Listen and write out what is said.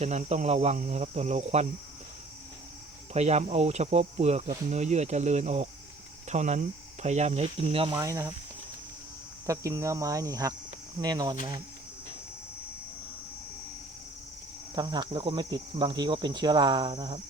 ฉะนั้นต้องระวังนะครับตอนเราควัน พยายามเอาเฉพาะเปลือกกับเนื้อเยื่อเจริญออก เท่านั้นพยายามอย่าให้กินเนื้อไม้นะครับ ถ้ากินเนื้อไม้นี่หักแน่นอนนะครับ ทั้งหักแล้วก็ไม่ติดบางทีก็เป็นเชื้อรานะครับ